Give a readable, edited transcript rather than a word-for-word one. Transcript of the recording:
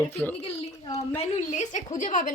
পিকনিকের menu list খুঁজে পাবে।